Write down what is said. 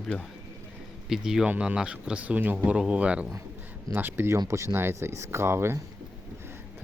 Підйом на нашу красуню гору Говерла. Наш підйом починається із кави.